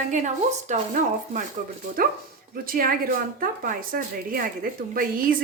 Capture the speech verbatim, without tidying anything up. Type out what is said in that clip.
ಹಾಗೆ ನಾವು ಸ್ಟವ್ನ ಆಫ್ ಮಾಡ್ಕೊಬಿಡ್ಬೋದು. ರುಚಿಯಾಗಿರುವಂಥ ಪಾಯಸ ರೆಡಿಯಾಗಿದೆ. ತುಂಬ ಈಸಿ.